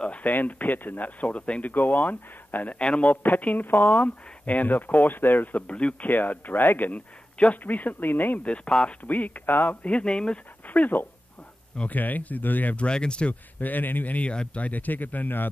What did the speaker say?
sand pit and that sort of thing to go on, an animal petting farm, and of course there's the Blue Care Dragon, just recently named this past week. His name is Frizzle. Okay, so there you have dragons too. And I take it then.